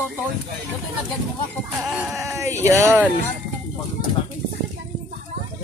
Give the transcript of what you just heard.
Ay, yan.